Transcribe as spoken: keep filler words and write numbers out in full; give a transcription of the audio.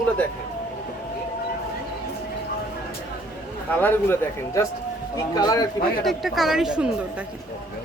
দেখেন, কালার গুলো দেখেন, জাস্ট কি কালার আর কি। প্রত্যেকটা কালারই সুন্দর দেখেন।